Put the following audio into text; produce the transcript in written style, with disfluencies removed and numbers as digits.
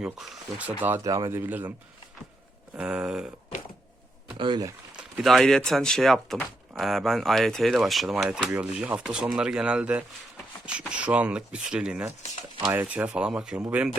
Yok. Yoksa daha devam edebilirdim. Öyle. Bir de ayrıyeten şey yaptım. Ben AYT'ye de başladım. AYT biyoloji. Hafta sonları genelde şu anlık bir süreliğine AYT'ye falan bakıyorum. Bu benim